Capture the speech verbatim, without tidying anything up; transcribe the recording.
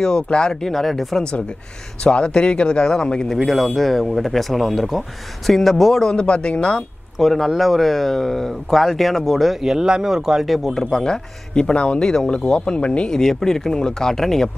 கிளாரிட்டியும் நிறைய டிஃப்ரென்ஸ் இருக்குது. ஸோ அதை தெரிவிக்கிறதுக்காக தான் நமக்கு இந்த வீடியோவில் வந்து உங்கள்கிட்ட பேசலாம்னு வந்திருக்கோம். ஸோ இந்த போர்டு வந்து பார்த்திங்கன்னா ஒரு நல்ல ஒரு குவாலிட்டியான போர்டு, எல்லாமே ஒரு குவாலிட்டியாக போட்டிருப்பாங்க. இப்போ நான் வந்து இதை உங்களுக்கு ஓப்பன் பண்ணி இது எப்படி இருக்குன்னு உங்களுக்கு காட்டுறேன். நீங்கள்.